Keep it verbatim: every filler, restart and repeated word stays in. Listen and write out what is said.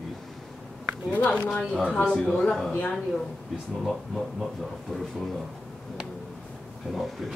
无力嘛，伊跤拢无力行了。 It's not not not not the operable lah. Cannot operate.